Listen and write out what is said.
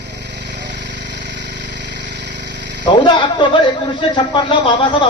14 October 1956 ला बाबासाहेब.